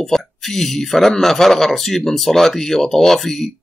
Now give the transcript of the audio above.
فيه. فلما فرغ الرشيد من صلاته وطوافه.